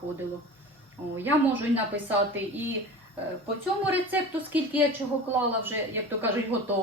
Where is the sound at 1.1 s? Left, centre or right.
Centre.